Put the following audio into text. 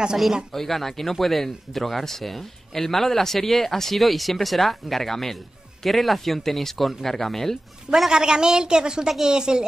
Gasolina. Oigan, aquí no pueden drogarse, ¿eh? El malo de la serie ha sido y siempre será Gargamel. ¿Qué relación tenéis con Gargamel? Bueno, Gargamel, que resulta que es el,